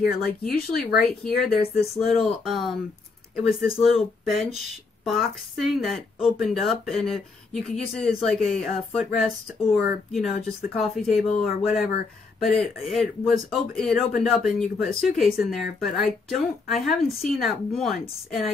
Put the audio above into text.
Here, like usually right here, there's this little, it was this little bench box thing that opened up, and you could use it as like a footrest or, you know, just the coffee table or whatever. But it opened up and you could put a suitcase in there. But I haven't seen that once, and I